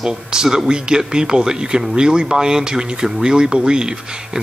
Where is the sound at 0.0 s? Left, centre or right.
Centre.